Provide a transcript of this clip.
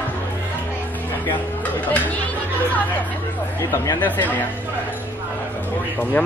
你當面都細膩啊？ 當面。